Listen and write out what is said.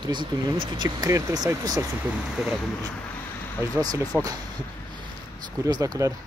Trezit unul. Eu nu știu ce creier trebuie să ai tu să-l suni pe Mitică Dragomir. Aș vrea să le fac. Sunt curios dacă le-ar.